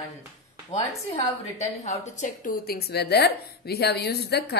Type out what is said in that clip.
Once you have written, you have to check two things, whether we have used the